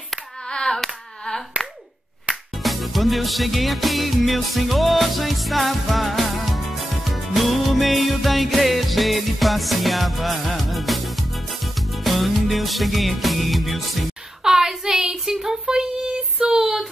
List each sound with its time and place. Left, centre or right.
0.5 s hands: centre
2.6 s music: centre
14.4 s a sound: centre